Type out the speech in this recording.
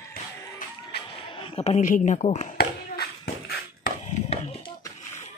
Kapanilhig na ko.